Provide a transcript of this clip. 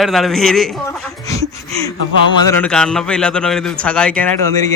എന്നാണ് പേര്. അപ്പോൾ അവൻ വന്നിട്ടുണ്ട്. കണ്ണപ്പം ഇല്ലാത്തതുകൊണ്ട് അവനിത് സഹായിക്കാനായിട്ട് വന്നിരിക്കുക.